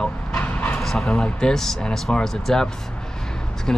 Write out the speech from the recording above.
Something like this. And as far as the depth, it's gonna